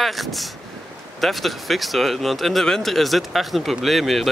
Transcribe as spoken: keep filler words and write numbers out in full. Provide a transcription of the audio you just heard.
Echt deftig gefixt worden, want in de winter is dit echt een probleem hier.